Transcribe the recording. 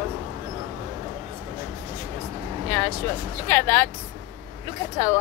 Yeah, sure. Look at that. Look at our